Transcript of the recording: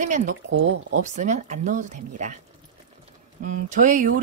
있으면 넣고 없으면 안 넣어도 됩니다. 저의 요리.